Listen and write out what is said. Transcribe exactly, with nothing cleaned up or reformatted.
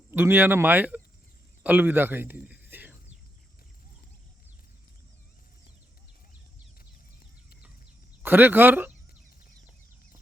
દુનિયાના માએ અલવિદા કહી દીધી હતી. ખરેખર.